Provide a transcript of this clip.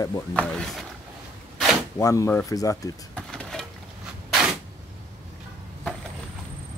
Button, guys. One Murph is at it.